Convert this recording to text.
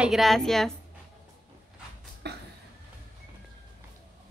Ay, gracias.